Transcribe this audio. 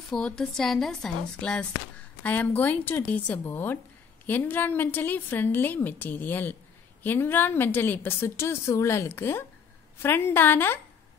Fourth standard science class. I am going to teach about environmentally friendly material. Environmentally, இப்போ சுற்றுச்சூழலுக்கு ஃப்ரெண்டான.